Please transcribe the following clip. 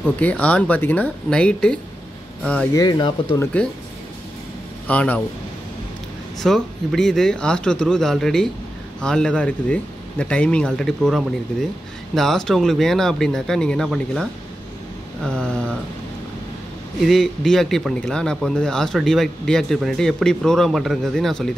Okay, on பார்த்தீங்கன்னா night 7:41க்கு on ஆகும். So இப்படி இது ஆஸ்ட்ரோ த்ரூ இது ஆல்ரெடி ஆனில் தான் இருக்குது. இந்த timing already program பண்ணியிருக்குது. இந்த ஆஸ்ட்ரோ உங்களுக்கு வேணாம் அப்படின்னாக்கா நீங்கள் என்ன பண்ணிக்கலாம், இது டீஆக்டிவ் பண்ணிக்கலாம். நான் இப்போ வந்து ஆஸ்ட்ரோ டீஆக்டிவேட் பண்ணிவிட்டு எப்படி ப்ரோக்ராம் பண்ணுறங்கிறதையும் நான் சொல்லி.